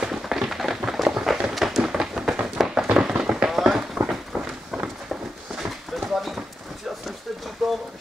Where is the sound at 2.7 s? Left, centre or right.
Centre.